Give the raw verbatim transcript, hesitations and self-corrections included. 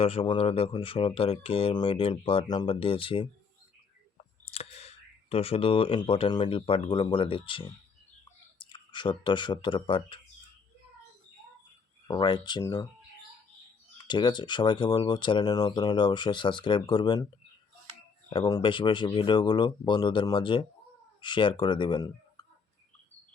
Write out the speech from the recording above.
দর্শক বন্ধুরা দেখুন, ষোলো তারিখের middle part number দিয়েছি। তো শুধু ইম্পর্টেন্ট মিডিল পার্টগুলো বলে দিচ্ছি। সত্তর সত্তর পার্ট রাইট চিহ্ন, ঠিক আছে। সবাইকে বলবো চ্যানেলে নতুন হলে অবশ্যই সাবস্ক্রাইব করবেন এবং বেশি বেশি ভিডিওগুলো বন্ধুদের মাঝে শেয়ার করে দেবেন।